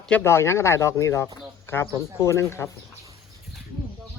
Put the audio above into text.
เก็บดอกหยังก็ได้ดอกนี้ดอกครับ ผมคู่หนึงครับ